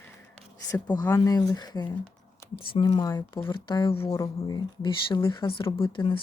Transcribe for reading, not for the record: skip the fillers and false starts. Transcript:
Все погане і лихе. Знімаю, повертаю ворогові. Більше лиха зробити не